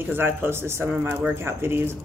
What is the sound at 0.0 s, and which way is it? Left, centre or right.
A woman's voice, right.